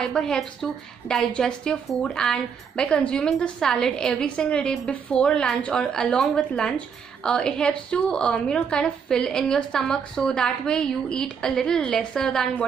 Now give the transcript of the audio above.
Fiber helps to digest your food, and by consuming the salad every single day before lunch or along with lunch, it helps to kind of fill in your stomach, so that way you eat a little lesser than what